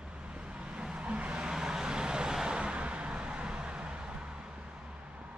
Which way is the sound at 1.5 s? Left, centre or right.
Centre.